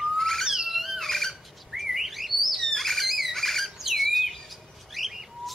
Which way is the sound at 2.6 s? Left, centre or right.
Centre.